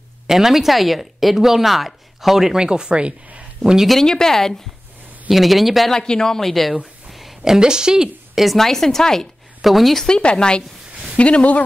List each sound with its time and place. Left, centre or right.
0.3 s speech: centre
2.6 s speech: right
4.0 s a man's voice: centre
5.3 s speech: centre
5.9 s a man's voice: centre
7.1 s a sound: centre
7.5 s speech: centre
8.4 s a man's voice: centre
9.6 s speech: centre
10.0 s speech: left